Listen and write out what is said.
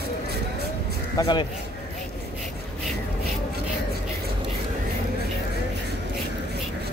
Sácale.